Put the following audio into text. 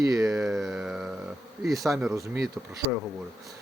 І самі розумієте, про що я говорю.